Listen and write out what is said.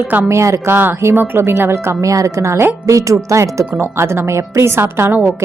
கம்மியாக இருக்கா, haemoglobin level கம்மியாக இருக்குனாலே பீட்ரூட் தான் எடுத்துக்கணும். அது நம்ம எப்படி சாப்பிட்டாலும் ஓகே.